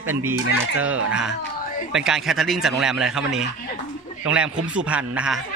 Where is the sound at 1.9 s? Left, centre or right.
Centre.